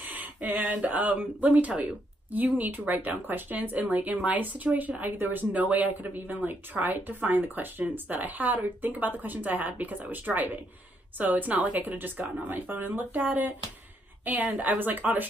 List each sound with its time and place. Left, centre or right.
0.0 s speech: right